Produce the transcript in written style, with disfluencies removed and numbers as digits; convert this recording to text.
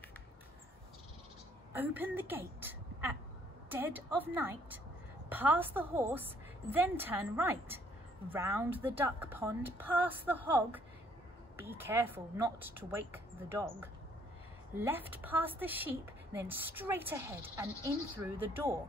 Open the gate at dead of night, past the horse, then turn right. Round the duck pond, past the hog, be careful not to wake the dog. Left past the sheep, then straight ahead and in through the door.